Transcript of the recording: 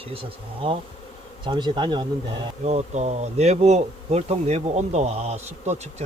있어서 잠시 다녀왔는데, 요 또 내부 벌통 내부 온도와 습도 측정.